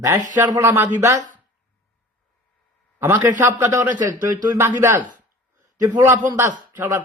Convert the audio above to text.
ব্যবসার ফোলা মাগিবাজ, আমাকে সব কথা করেছে, তুই মাগিবাজ, তুই ফোলা ফোন দাস ছাড়ার।